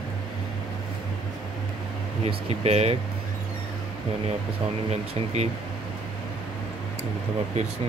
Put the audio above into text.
ये इसकी बैग मैंने आपके सामने मेंशन की। एक दफ़ा फिर से।